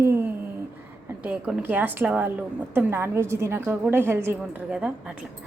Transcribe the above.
అంటే కొన్ని క్యాస్ట్ల వాళ్ళు మొత్తం నాన్ వెజ్ తినక కూడా హెల్తీగా ఉంటారు కదా, అట్లా.